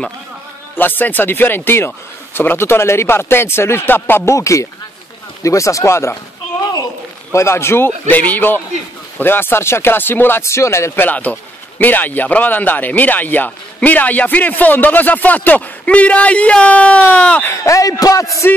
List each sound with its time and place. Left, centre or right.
0.7 s speech: left
4.4 s speech: left
7.3 s speech: left
10.4 s speech: left
11.1 s speech: left
17.5 s speech: left